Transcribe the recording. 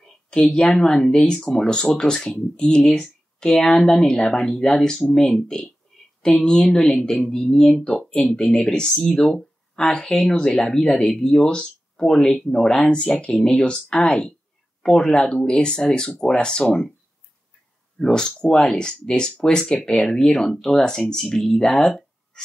Que ya no andéis como los otros gentiles que andan en la vanidad de su mente, teniendo el entendimiento entenebrecido, ajenos de la vida de Dios por la ignorancia que en ellos hay, por la dureza de su corazón, los cuales, después que perdieron toda sensibilidad,